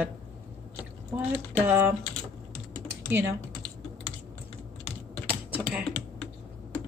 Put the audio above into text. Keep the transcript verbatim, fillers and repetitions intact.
What the, you know, it's okay.